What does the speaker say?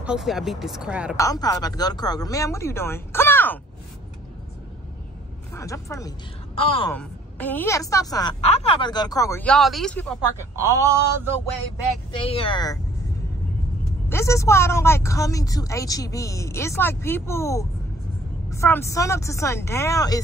Hopefully I beat this crowd up. I'm probably about to go to Kroger. Ma'am, what are you doing? Come on. Come on, jump in front of me. And he had a stop sign. I'm probably about to go to Kroger. Y'all, these people are parking all the way back there. This is why I don't like coming to HEB. It's like people from sun up to sundown is